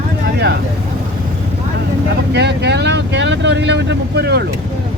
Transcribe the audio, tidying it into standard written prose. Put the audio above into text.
അതെയാ? അപ്പൊ കേരളത്തിൽ 1 കിലോമീറ്റർ 30 രൂപ ഉള്ളൂ.